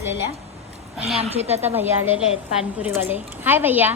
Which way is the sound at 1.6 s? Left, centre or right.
Centre.